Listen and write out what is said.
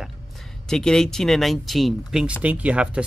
Ticket 18 and 19. Pinkstinks, you have to